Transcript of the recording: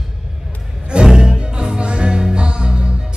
I find it hard.